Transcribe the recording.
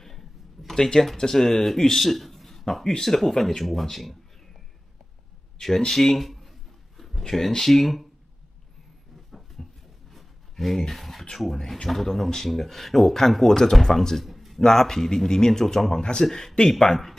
这一间这是浴室啊，浴室的部分也全部换新，全新，全新。哎，不错呢，全部都弄新的。因为我看过这种房子拉皮里面做装潢，它是地板。